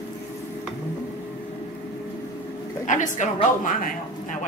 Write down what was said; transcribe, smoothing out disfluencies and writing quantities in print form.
Okay. I'm just going to roll mine out. That way.